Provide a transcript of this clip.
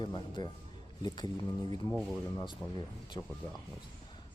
Де лікарі мені відмовили на основі цього діагнозу.